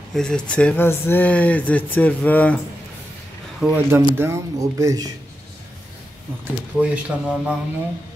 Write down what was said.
איזה צבע זה? זה צבע או אדמדם או בז'. אוקיי, פה יש לנו, אמרנו.